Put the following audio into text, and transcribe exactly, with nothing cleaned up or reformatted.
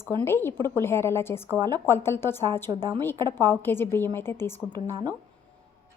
ఇప్పుడు పులిహోర ఎలా చేసుకోవాలో కొలతలతో సహా చూద్దాము. ఇక్కడ పావు కేజీ బియ్యం అయితే తీసుకుంటున్నాను.